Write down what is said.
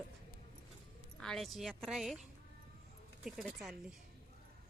आळ्याची यात्रा आहे, तिकडे चालली.